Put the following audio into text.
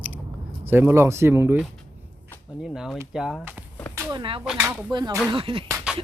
ใส่มาลองซิมมึงดู วันนี้หนาวไหมจ้า บ่หนาวบ่หนาวก็เบิ่งเอาเลย